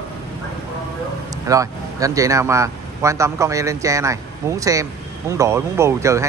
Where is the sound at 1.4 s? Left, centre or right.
Centre.